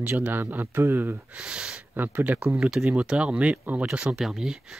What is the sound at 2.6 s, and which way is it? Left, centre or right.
Speech, centre.